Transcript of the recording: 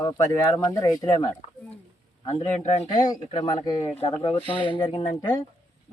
10,000 మంది రైతులే మేడం. అందులో ఏంటంటే ఇక్కడ మనకి గత ప్రభుత్వంలో ఏం జరిగిందంటే